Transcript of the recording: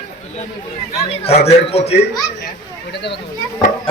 তাদের প্রতি।